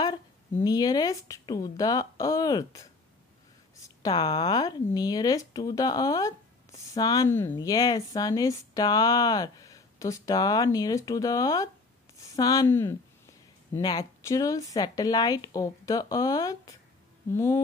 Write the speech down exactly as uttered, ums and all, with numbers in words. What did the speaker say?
Nearest to the earth? Star nearest to the earth? Sun. Yes, sun is star. So star nearest to the earth, sun. Natural satellite of the earth, moon.